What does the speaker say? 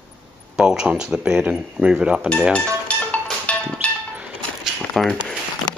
Bolt onto the bed and move it up and down. Oops. My phone.